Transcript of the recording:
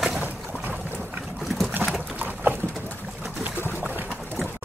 (no speech)